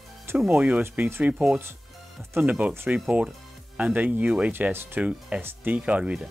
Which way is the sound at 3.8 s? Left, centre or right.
Right.